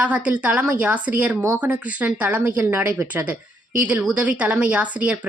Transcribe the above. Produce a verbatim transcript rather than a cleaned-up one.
வளாகத்தில் தலைமை ஆசிரியர் மோகனகிருஷ்ணன் தலைமையில் நடைபெற்றது. இதில் உதவி தலைமை ஆசிரியர்.